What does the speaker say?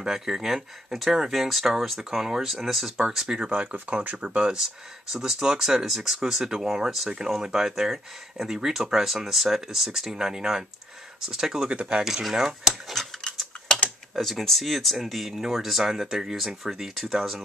Back here again, and today I'm reviewing Star Wars The Clone Wars, and this is BARC Speeder Bike with Clone Trooper Buzz. So this deluxe set is exclusive to Walmart, so you can only buy it there, and the retail price on this set is $16.99. So let's take a look at the packaging now. As you can see, it's in the newer design that they're using for the 2000.